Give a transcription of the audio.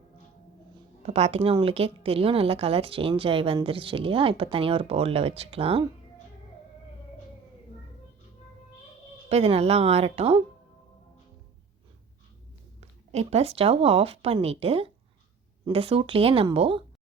இப்போ பார்த்திங்கன்னா உங்களுக்கே தெரியும், நல்லா கலர் சேஞ்ச் ஆகி வந்துருச்சு இல்லையா? இப்போ தனியாக ஒரு பவுலில் வச்சுக்கலாம். இப்போ இது நல்லா ஆறட்டும். இப்போ ஸ்டவ் ஆஃப் பண்ணிவிட்டு இந்த சூட்லேயே நம்ம